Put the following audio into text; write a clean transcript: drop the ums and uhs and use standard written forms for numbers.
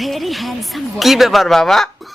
কি ব্যাপার বাবা?